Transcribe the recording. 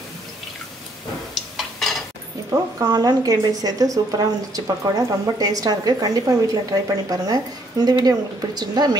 இப்போது காளான் கேபேஜ் சேர்த்து சூப்பராக வந்துச்சு பக்கோடா. ரொம்ப டேஸ்ட்டாக இருக்குது. கண்டிப்பாக வீட்டில் ட்ரை பண்ணி பாருங்கள். இந்த வீடியோ உங்களுக்கு பிடிச்சிருந்தா.